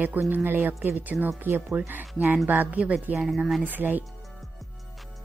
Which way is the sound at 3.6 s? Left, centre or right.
Right.